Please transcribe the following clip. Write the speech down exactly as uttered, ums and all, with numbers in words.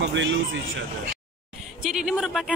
Probably lose each other. Jadi ini merupakan